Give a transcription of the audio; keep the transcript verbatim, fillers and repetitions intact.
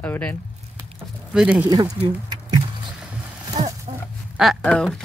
Odin. But I love you. Uh-oh. Uh-oh.